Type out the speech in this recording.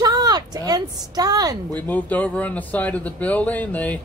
Shocked and stunned. We moved over on the side of the building. They